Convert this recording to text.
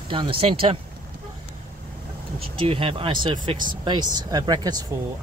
Down the center, you do have ISOFIX base brackets for